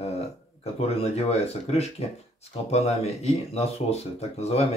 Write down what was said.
которые надеваются крышки с клапанами, и насосы, так называемые.